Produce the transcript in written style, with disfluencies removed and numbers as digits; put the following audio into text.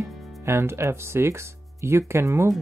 and F6, you can move